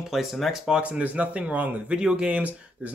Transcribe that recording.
Play some Xbox, and there's nothing wrong with video games. There's